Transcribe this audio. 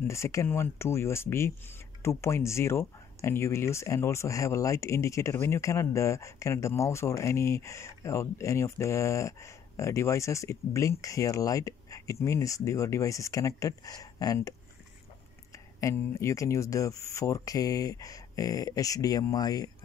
And the second one, two USB 2.0, and you will use, and also have a light indicator. When you connect the mouse or any of the devices, it blink here light. It means your device is connected, and you can use the 4K HDMI.